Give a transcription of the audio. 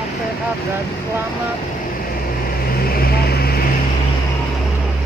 Sehat dan selamat.